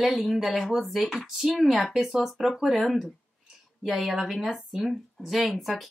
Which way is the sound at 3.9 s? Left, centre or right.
Centre.